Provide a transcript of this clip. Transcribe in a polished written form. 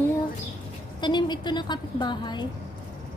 Tanim ito ng kapitbahay.